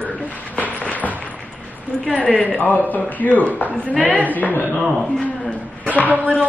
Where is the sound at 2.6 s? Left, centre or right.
Left.